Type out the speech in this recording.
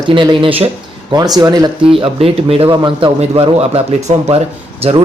ભરતીને લઈને છે. ગૌણ સેવાને લગતી અપડેટ મેળવવા માંગતા ઉમેદવારો આપણા પ્લેટફોર્મ પર જરૂર.